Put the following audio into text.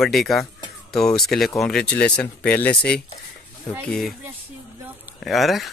Birthday का, तो उसके लिए कॉन्ग्रेचुलेसन पहले से ही, क्योंकि यार।